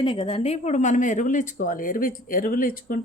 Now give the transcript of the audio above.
కదండి. ఇప్పుడు మనం ఎరువులు ఇచ్చుకోవాలి. ఎరువులు ఇచ్చుకుంటే.